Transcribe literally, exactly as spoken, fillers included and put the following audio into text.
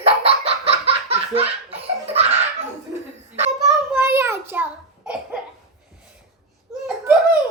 Все. Тепер моя черга. Диви.